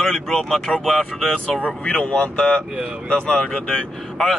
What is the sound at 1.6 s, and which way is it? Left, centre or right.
Speech, left.